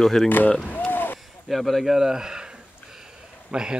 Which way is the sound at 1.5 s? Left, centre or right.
Centre.